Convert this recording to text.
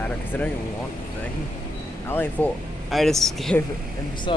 Matter because I don't even want the thing. I only thought I just give and besides.